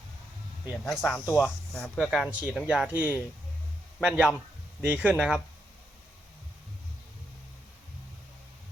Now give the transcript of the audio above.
เปลี่ยนทั้ง 3 ตัวนะครับเพื่อการฉีดน้ำยาที่ แม่นยำดีขึ้นนะครับ